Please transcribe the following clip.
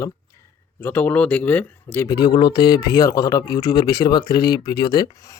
যতগুলো দেখবে যে ভিডিওগুলোতে ভিআর কথাটা ইউটিউবের বেশিরভাগ 3D ভিডিওতে।